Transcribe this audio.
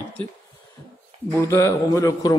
Burada homolog.